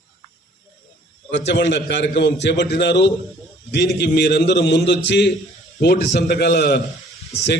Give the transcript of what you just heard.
రచ్చబండ కార్యక్రమం చేపట్టినారు. దీనికి మీరందరూ ముందొచ్చి కోటి సంతకాల.